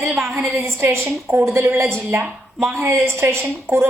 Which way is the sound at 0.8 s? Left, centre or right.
Right.